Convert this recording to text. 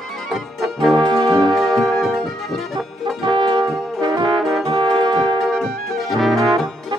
(no speech)